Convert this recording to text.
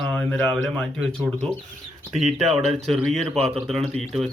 ഇന്ന് രാവിലെ മാറ്റി വെച്ച് കൊടുത്തു. തീറ്റ അവിടെ ചെറിയൊരു പാത്രത്തിലാണ് തീറ്റ.